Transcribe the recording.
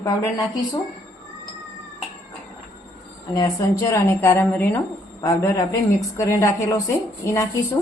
Powder નાખીશું અને આ સંચર અને કાળા મરીનો પાવડર આપણે મિક્સ કરીને રાખેલો છે એ નાખીશું.